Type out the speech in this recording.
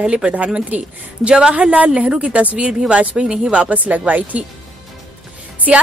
पहले प्रधानमंत्री जवाहरलाल नेहरू की तस्वीर भी वाजपेयी ने ही वापस लगवाई थी।